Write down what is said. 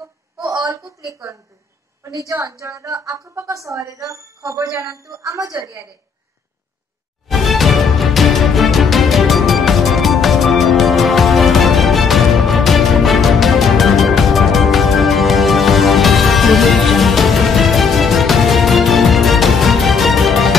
ଓ ଅଲ୍କୁ click କରନ୍ତୁ ଓ ନିଜ ଅଞ୍ଚଳର ଆଖପାଖ ସହରର ଖବର ଜାଣନ୍ତୁ ଆମ ଜରିଆରେ।